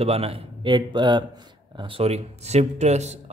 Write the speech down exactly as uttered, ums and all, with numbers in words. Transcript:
दबाना है, eight sorry shift.